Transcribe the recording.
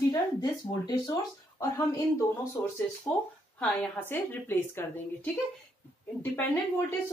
This voltage source, और हम इन दोनों सोर्सेस को हाँ यहाँ से रिप्लेस कर देंगे, ठीक है। Dependent voltage.